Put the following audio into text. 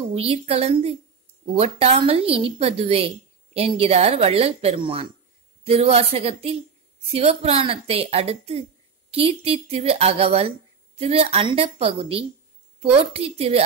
உயிர் கலந்து உவட்டாமல் இனிப்பதுவே என்கிறார் வள்ளல் பெருமான். திருவாசகத்தில் சிவபுராணத்தை அடுத்து கீர்த்தி திரு அகவல், திரு அண்டப்பகுதி, போற்றி திரு.